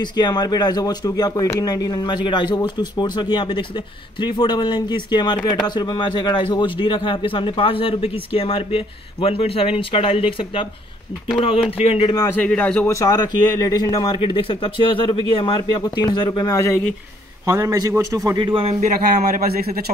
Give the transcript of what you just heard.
इसकी MRP Dizo watch 2 की आपको 1899 में आ जाएगी। Daiso watch 2 sports रखी है यहाँ पे देख सकते हैं, 3499 की इसकी MRP 1800 रुपये में आ जाएगा। Daiso watch D रखा है आपके सामने, 5000 रुपये की इसकी MRP है, 1.7 इंच का डायल देख सकते हैं आप, 2300 में आ जाएगी। Daiso watch are रखी है, latest in the market देख सकते हैं आप, 6000 रुपये की MRP आपको 3000 रुपये में आ जाएगी। Honour magic watch 242 mm भी रखा है हमारे पास, देख सकते हैं।